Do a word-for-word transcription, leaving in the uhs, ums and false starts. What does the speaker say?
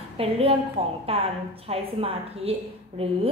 เป็นเรื่องของการใช้สมาธิหรือ